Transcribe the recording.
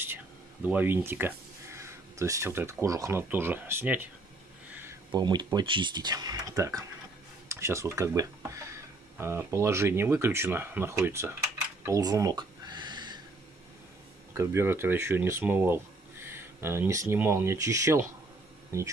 Два винтика. То есть вот этот кожух надо тоже снять, помыть, почистить. Так, сейчас вот как бы положение выключено, находится ползунок. Карбюратор еще не смывал, не снимал, не очищал. Ничего.